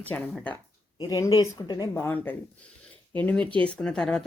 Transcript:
అనమాట. ఈ రెండు వేసుకుంటేనే బాగుంటుంది. ఎండుమిర్చి వేసుకున్న తర్వాత.